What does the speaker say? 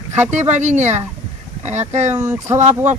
খাইতে পারি না, একে সবা পোয়া।